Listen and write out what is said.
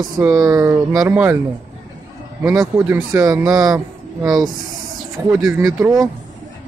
Нормально. Мы находимся на входе в метро.